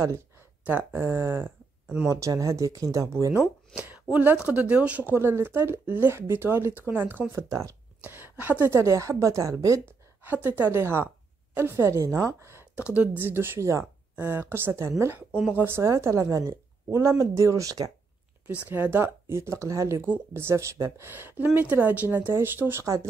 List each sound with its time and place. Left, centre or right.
0.7 s speech: right
2.0 s speech: right
3.7 s a woman's voice: centre
5.1 s speech: right
7.4 s speech: right
8.0 s speech: right
10.2 s speech: right
12.9 s speech: centre
13.3 s speech: right
18.5 s speech: right
21.1 s speech: right